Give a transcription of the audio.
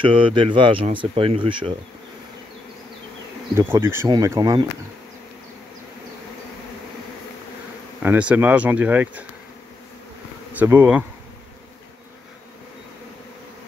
D'élevage, hein, c'est pas une ruche de production, mais quand même. Un essaimage en direct. C'est beau, hein?